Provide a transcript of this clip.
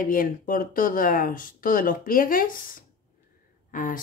Bien por todos los pliegues.